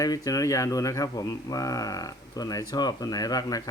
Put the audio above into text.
วิจารณญาณดูนะครับผมว่าตัวไหนชอบตัวไหนรักนะครับ